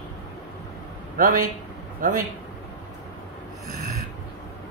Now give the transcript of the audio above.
Romy, Romy.